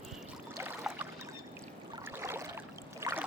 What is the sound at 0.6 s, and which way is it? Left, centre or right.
Boat, centre.